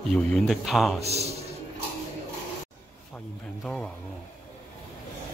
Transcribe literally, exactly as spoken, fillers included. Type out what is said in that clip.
遙遠的他，發現 Pandora 喎。